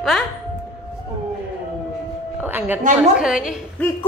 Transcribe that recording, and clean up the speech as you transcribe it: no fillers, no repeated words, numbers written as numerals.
បាទអូអាងឹតមើលឃើញ។